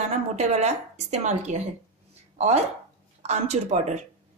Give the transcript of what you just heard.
मोटे वाला इस्तेमाल किया है, और आमचूर पाउडर।